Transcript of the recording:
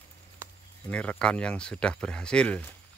Ini rekan yang sudah berhasil.